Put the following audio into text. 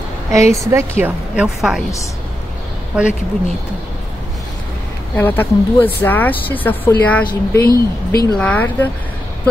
É esse daqui, ó, é o Phaius. Olha que bonito. Ela tá com duas hastes, a folhagem bem, bem larga.